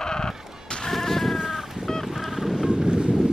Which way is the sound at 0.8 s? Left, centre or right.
Centre.